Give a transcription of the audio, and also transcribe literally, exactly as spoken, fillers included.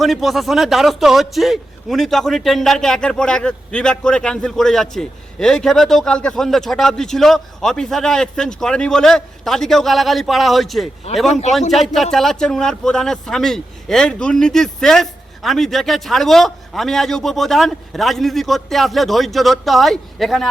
যখনই প্রশাসনের দ্বারস্থ হচ্ছি, উনি তখনই টেন্ডারকে একের পর এক রিব্যাক করে ক্যান্সেল করে যাচ্ছে। এই ক্ষেপেতেও কালকে সন্ধ্যে ছটা অবধি ছিল, অফিসাররা এক্সচেঞ্জ করেনি বলে তাদেরকেও গালাগালি পাড়া হয়েছে এবং পঞ্চায়েতটা চালাচ্ছেন উনার প্রধানের স্বামী। এর দুর্নীতির শেষ আমি দেখে ছাড়বো। আমি আজ উপপ্রধান, রাজনীতি করতে আসলে ধৈর্য ধরতে হয় এখানে।